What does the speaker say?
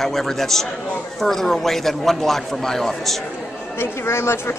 However, that's further away than one block from my office. Thank you very much for